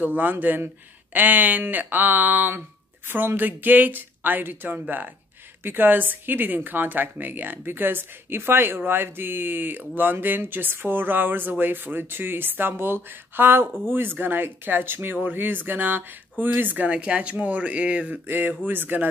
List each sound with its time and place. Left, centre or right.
0.0 s speech: right